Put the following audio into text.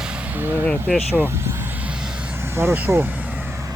Те, що хорошо.